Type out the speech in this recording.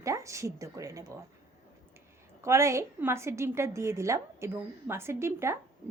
সিদ্ধ করে নেব। কড়াইয়ে মাছের ডিমটা দিয়ে দিলাম এবং মাছের ডিমটা